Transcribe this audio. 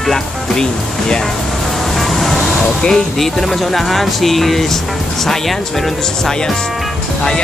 Black green. Yan. Okay, dito naman sa unahan si Science. Meron doon sa Science.